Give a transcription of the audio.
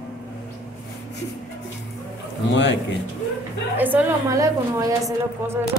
¿Cómo es que? Eso es lo malo de cuando vaya a hacer las cosas.